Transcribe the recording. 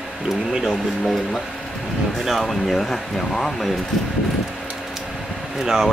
Dùng mấy đồ mềm mềm á, phải đo bằng nhựa ha, nhỏ mềm. Cái đo.